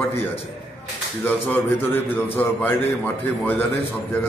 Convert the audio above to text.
Party আছে, বিধানসভার ভেতরে, বিধানসভার বাইরে, মাঠে ময়দানে সব জায়গা।